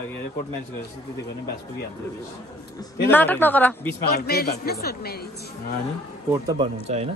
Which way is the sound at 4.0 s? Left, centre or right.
Left.